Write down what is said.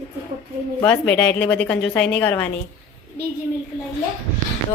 બસ બેટા, એટલી બધી કંજુસાઈ નહીં કરવાની. બીજી મિલ્ક લઈ લે. તો.